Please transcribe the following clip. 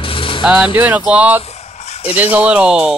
I'm doing a vlog. It is a little